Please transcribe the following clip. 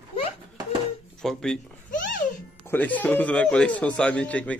Ufak bir koleksiyonumuzu ve koleksiyon sahibini çekmek.